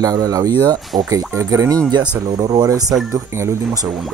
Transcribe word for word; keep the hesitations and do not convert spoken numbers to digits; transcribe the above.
Milagro de la vida. Ok, el Greninja se logró robar el Zapdos en el último segundo.